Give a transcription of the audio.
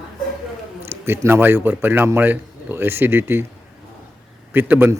પેટના વાયુ પર પરિણામ મળે તો એસિડિટી, પિત્ત બંધ.